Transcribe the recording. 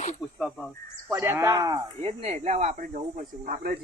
પુષ્પા ભાવ પડ્યા તા. હા, એ જ ને, એટલે હવે આપણે જવું પડશે એવું લાગે. આપણે.